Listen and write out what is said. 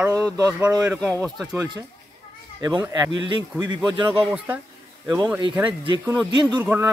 10-12 এরকম অবস্থা চলছে এবং বিল্ডিং খুবই বিপজ্জনক অবস্থা এবং এখানে যে কোনো দিন দুর্ঘটনা।